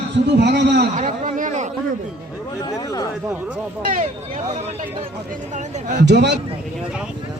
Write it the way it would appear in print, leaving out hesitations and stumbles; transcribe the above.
শুধু ভাগাভাগ। জবা।